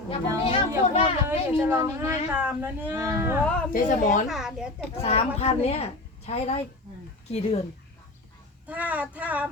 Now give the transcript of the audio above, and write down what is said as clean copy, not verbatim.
เดี๋ยวพรุ่งนี้ห้ามพูดว่าไม่มี จะเงิน ร้องไห้ อีกนะ ตามแล้วเนี่ย โอ้ เจ๊สมร ค่ะเดี๋ยวจะ 3,000เนี่ย ใช้ได้กี่เดือน ถ้า